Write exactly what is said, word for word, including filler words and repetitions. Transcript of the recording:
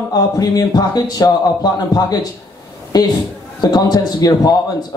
Our premium package, our, our platinum package, if the contents of your apartment.